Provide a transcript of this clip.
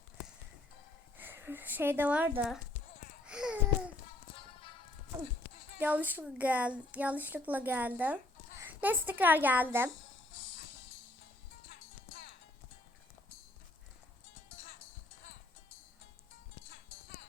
Şey de var da. Yanlışlıkla geldim. Neyse, tekrar geldim.